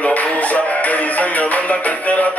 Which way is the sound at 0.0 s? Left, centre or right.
Left.